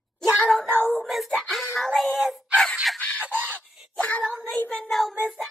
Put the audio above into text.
Y'all don't know who Mr. Owl is? Y'all don't even know Mr.